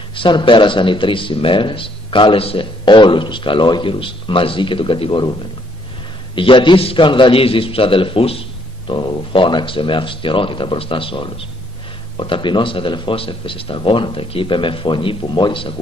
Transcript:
Σαν πέρασαν οι 3 ημέρες, κάλεσε όλους τους καλόγερους μαζί και τον κατηγορούμενο. «Γιατί σκανδαλίζεις τους αδελφούς;» το φώναξε με αυστηρότητα μπροστά σε όλους. Ο ταπεινός αδελφός έπεσε στα γόνατα και είπε με φωνή που μόλις